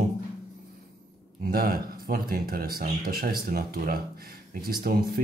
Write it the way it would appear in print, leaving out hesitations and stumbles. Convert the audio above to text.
Da, foarte interesant. Așa este natura. Există un